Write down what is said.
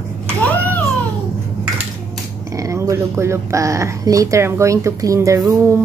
Ayan, ang gulo-gulo pa. Later, I'm going to clean the room.